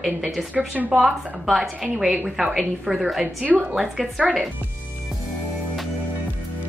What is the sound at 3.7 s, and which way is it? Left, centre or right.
Speech, centre.